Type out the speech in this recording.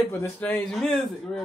With the strange music, real.